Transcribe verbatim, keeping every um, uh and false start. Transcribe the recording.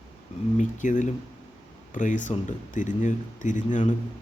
മിക്കതിലും പ്രൈസുണ്ട്. തിരിഞ്ഞ് തിരിഞ്ഞാണ്.